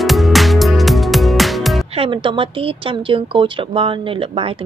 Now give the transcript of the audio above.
ហើយបន្ទាប់មកទៀតចាំយើងកូរច្របល់នៅល្បាយទាំង